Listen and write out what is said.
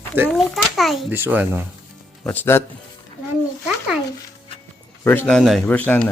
Nanay, tatay. This one, oh. What's that? Nanay, tatay. Where's nanay? Where's nanay?